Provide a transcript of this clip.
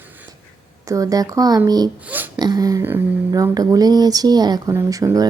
তো দেখো আমি রঙটা গুলে নিয়েছি, আর এখন আমি সুন্দর।